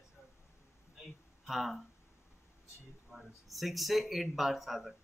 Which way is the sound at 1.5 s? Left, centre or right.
Centre.